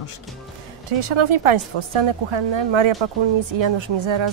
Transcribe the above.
Czyli, szanowni Państwo, sceny kuchenne, Maria Pakulnis i Janusz Mizera.